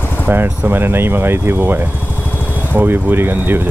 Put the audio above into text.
Pants तो मैंने नहीं मंगाई थी, वो है, वो भी पूरी गंदी हो जाएगी।